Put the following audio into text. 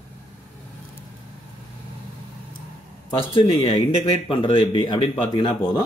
First நீங்கள் integrate பண்ணுறது எப்படி அப்படின்னு பார்த்தீங்கன்னா போதும்.